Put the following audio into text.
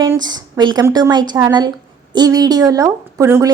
Friends, welcome to my channel. ఈ వీడియోలో పునుగులు.